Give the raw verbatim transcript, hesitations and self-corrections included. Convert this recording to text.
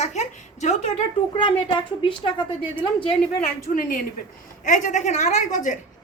দেখেন, যেহেতু এটা টুকরা, আমি এটা একশো বিশ টাকাতে দিয়ে দিলাম। যে নেবেন একজনে নিয়ে নেবেন। এই যে দেখেন, আড়াই গজের।